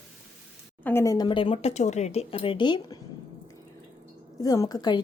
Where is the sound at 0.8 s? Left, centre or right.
Centre.